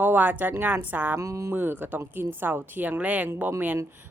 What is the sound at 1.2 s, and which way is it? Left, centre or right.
Speech, right.